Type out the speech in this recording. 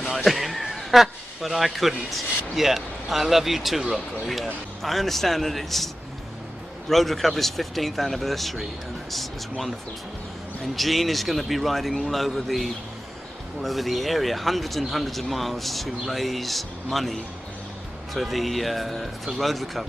Him, but I couldn't. Yeah, I love you too, Rocco, yeah. I understand that it's Road Recovery's 15th anniversary, and it's wonderful. And Gene is going to be riding all over the area, hundreds and hundreds of miles, to raise money for Road Recovery.